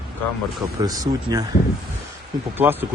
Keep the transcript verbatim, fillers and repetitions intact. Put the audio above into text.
Камерка присутня. Ну, по пластику.